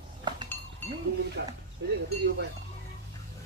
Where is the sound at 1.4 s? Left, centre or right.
Right.